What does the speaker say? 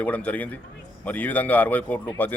ఇవ్వడం జరిగింది. మరి ఈ విధంగా 60 కోట్లు 18.